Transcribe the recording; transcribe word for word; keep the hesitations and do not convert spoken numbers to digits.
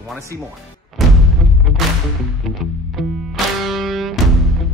Want to see more.